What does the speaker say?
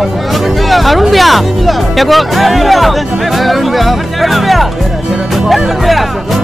अरुण भैया एगो।